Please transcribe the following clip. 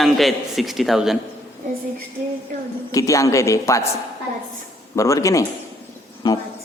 अंक आहेत 60,000? 60,000. किती अंक आहेत ते? पाच. पाच. बरोबर की नाही? मग?